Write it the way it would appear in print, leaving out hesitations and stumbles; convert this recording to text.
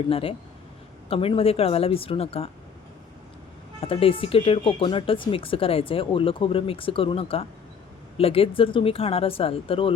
आहे, कमेंटमध्ये कळवायला विसरू नका. आता डेसिकेटेड कोकोनटच मिक्स करायचं आहे, ओलं खोबरं मिक्स करू नका. लगेच जर तुम्ही खाणार असाल तर ओलं.